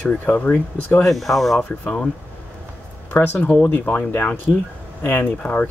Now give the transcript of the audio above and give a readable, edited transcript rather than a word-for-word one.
To recovery, just go ahead and power off your phone. Press and hold the volume down key and the power